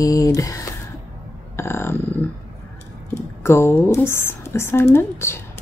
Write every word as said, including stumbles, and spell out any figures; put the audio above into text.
Um, goals assignment.